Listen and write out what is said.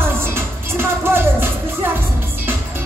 To my brothers, the Jacksons.